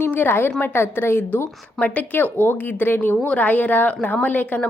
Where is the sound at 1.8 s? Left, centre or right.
Left.